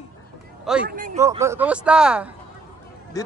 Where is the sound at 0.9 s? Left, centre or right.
Right.